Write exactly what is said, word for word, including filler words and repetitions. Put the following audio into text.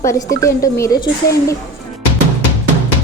పరిస్థితి ఏంటో మీరే చూసేయండి.